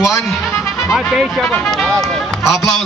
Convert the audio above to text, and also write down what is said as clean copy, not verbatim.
Ani. Hai pe aici, bă. Aplauze.